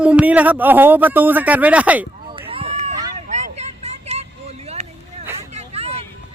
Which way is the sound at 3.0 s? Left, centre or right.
Right.